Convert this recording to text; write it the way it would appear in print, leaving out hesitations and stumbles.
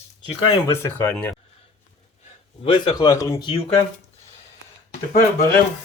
Чекаємо висихання. Висохла ґрунтівка. Тепер беремо.